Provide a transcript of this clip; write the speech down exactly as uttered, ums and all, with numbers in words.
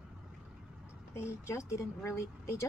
They just didn't really they just.